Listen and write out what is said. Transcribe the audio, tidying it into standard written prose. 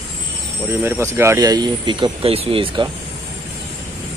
और ये मेरे पास गाड़ी आई है, पिकअप का इशू है इसका।